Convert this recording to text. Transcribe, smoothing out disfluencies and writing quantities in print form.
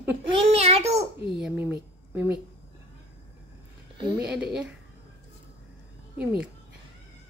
Mimi aduh. Iya, Mimik. Mimik. Mimik adiknya. Mimik.